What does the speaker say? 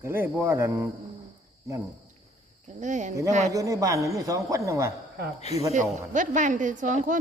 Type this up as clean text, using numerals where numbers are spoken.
ก็เลยบ่นั่น นั่น ก็เลยอัน ก็ยังว่าอยู่ในบ้านนี่มีสองคนยังว่า ครับ ที่เพิ่นเอาหั่น เบิดบ้านถือสองคน